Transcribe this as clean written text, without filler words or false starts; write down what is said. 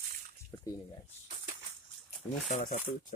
Seperti ini guys. Ini salah satu.